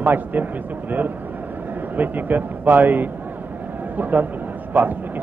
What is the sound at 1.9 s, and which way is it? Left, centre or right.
A man's voice, right.